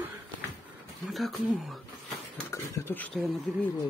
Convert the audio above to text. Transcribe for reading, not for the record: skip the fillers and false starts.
Надо окно открыть, а то что я надымила.